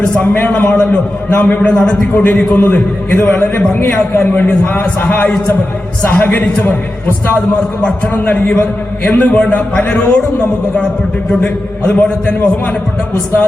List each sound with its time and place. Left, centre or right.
0.2 s a man's voice: left
1.6 s a man's voice: centre
2.1 s a man's voice: left
4.4 s a man's voice: left
8.2 s a man's voice: left
11.4 s a man's voice: left